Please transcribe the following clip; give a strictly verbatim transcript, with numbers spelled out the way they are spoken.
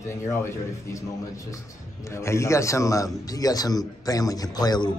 You're always ready for these moments. Just, you know. Hey, you got some, um, you got some family can play a little.